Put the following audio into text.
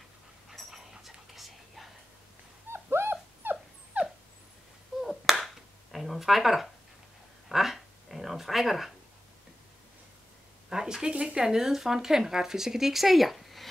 Så vi kan se jer. Er I nogen frækker der? Hva? Er I nogen frækker der? Nej, I skal ikke ligge dernede foran kameraet, for så kan de ikke se jer.